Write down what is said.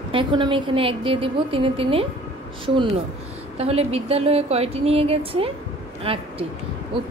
এখন আমি এখানে 1 দিয়ে দিব, 3 3 0। তাহলে বিদ্যালয়ে কয়টি নিয়ে গেছে? 8টি।